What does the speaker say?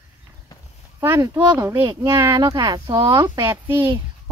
ฟันท่วงเลขงาเนาะค่ะ 284